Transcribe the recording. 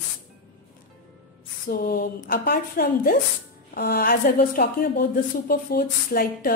So apart from this, as I was talking about the superfoods like